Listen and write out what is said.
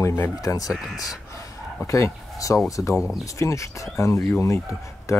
Maybe 10 seconds. Okay, so the download is finished and we will need to turn